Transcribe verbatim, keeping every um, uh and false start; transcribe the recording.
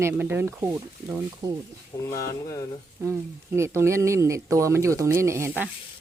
เนี่ยมันเดินขูดโดนขูด คงนานก็นะ อืมนี่ตรงนี้นิ่มเนี่ยตัวมันอยู่ตรงนี้เนี่ยเห็นปะ